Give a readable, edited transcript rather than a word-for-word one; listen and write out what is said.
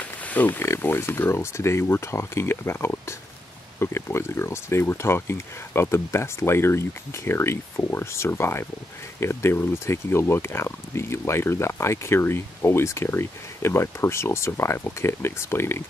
Okay, boys and girls, today we're talking about the best lighter you can carry for survival. And today we're taking a look at the lighter that I carry, always carry, in my personal survival kit and explaining.